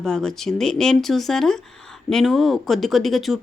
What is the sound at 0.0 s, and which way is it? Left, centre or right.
Speech, centre.